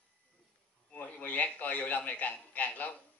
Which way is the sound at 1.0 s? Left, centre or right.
Left.